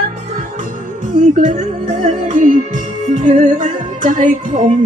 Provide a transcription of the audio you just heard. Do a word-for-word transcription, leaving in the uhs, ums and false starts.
ำกลืน ฝืนใจคม